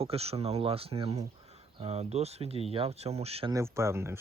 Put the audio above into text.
Поки що на власному досвіді я в цьому ще не впевнився.